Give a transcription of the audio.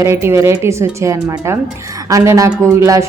Varieties వచ్చాయన్నమాట. And నాకు ఇలా.